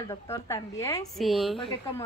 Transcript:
El doctor también. Sí. Porque como